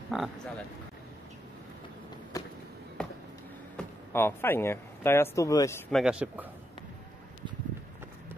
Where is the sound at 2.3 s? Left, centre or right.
Centre.